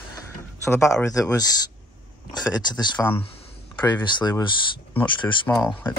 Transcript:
So the battery that was fitted to this van previously was much too small. It